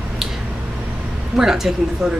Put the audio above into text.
We're not taking the photo.